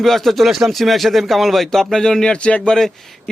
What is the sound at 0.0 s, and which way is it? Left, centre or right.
A man's voice, centre.